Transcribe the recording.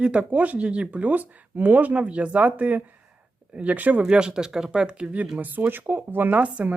І також її плюс можна в'язати, якщо ви в'яжете шкарпетки від мисочку, вона